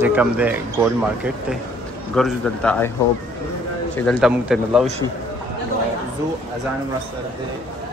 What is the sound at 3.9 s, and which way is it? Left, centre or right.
Speech, centre.